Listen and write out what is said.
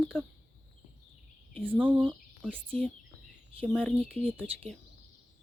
І знову ось ці химерні квіточки.